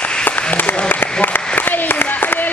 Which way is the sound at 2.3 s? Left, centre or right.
Left.